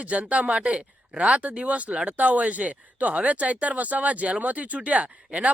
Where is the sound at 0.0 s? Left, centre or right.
Right.